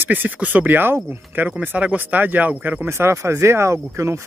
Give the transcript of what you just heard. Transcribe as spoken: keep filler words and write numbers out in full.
Específico sobre algo, quero começar a gostar de algo, quero começar a fazer algo que eu não